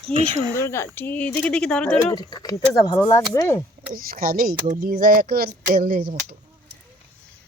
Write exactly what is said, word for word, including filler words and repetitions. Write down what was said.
কি সুন্দর গাঠি, দেখি দেখি, ধরো ধরো। খেতে যা ভালো লাগবে। খালি গলিয়ে যায় একেবারে তেলের মতো।